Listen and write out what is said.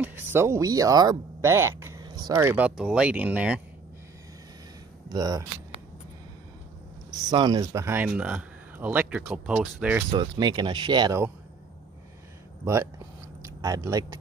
So we are back. Sorry about the lighting there. The sun is behind the electrical post there, so it's making a shadow. But I'd like to